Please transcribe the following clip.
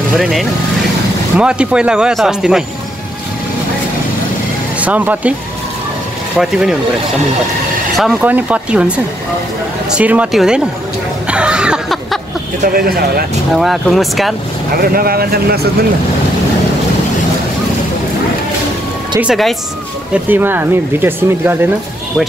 पऱ्यो नि हैन? म अति पहिला गएँ त अस्ति नै। सम्पत्ति पति पनि हुनु पर्यो। सम्पत्ति समको नि पति हुन्छ, श्रीमती हुँदैन। त्यो तपाईँको छ होला। उहाँको मुस्कान। हाम्रो नभए मान्छेलाई नसोध्नु न। ठिक छ गाइस, यतिमा हामी भिडियो सीमित गर्दैनौँ।